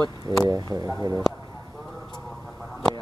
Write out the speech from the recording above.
Iya, ini.